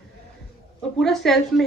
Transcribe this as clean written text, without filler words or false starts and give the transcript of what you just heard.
और पूरा सेल्फ में।